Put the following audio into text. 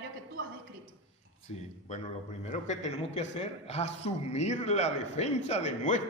Que tú has descrito? Sí, bueno, lo primero que tenemos que hacer es asumir la defensa de nuestra.